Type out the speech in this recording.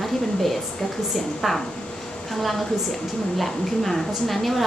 ที่เป็นเบสก็คือเสียงต่ำ ข้างล่างก็คือเสียงที่มันแหลมขึ้นมา เพราะฉะนั้นเนี่ยเวลา